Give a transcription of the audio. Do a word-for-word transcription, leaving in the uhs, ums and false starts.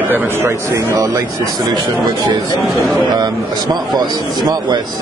Demonstrating our latest solution, which is um, a smart smartware.